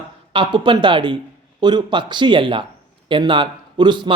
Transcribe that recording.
അപ്പൂപ്പൻ താടി ഒരു പക്ഷിയല്ല, എന്നാൽ ഒരു.